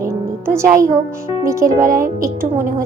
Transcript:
তো যাই হোক, বিকেলবেলায় একটু মনে হচ্ছে।